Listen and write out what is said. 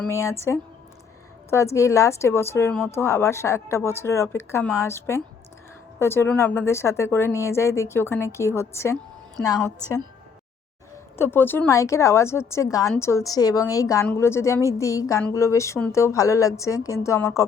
মেয়ে আছে। তো আজকে এই লাস্ট এবছরের মতো, আবার একটা বছরের অপেক্ষা, মা আসবে। তো চলুন আপনাদের সাথে করে নিয়ে যাই, দেখি ওখানে কি হচ্ছে না হচ্ছে। তো প্রচুর মাইকের আওয়াজ হচ্ছে, গান চলছে এবং এই গানগুলো যদি আমি দিই, গানগুলো বেশ শুনতেও ভালো লাগছে, কিন্তু আমার।